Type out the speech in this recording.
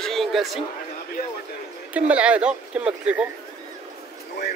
جايين جالسين كما العادة كما قلت لكم.